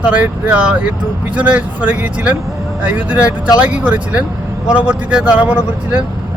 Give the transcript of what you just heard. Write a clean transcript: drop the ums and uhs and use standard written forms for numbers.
তারা একটু পিছনে সরে গিয়েছিলেন, ইহুদিরা একটু চালাকি করেছিলেন। পরবর্তীতে তারা মনে করেছিলেন।